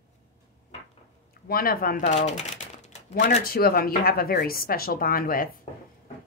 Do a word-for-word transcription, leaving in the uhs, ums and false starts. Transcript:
One of them, though, one or two of them you have a very special bond with.